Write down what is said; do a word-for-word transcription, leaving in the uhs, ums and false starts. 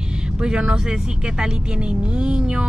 Pues yo no sé si qué tal y tiene niños.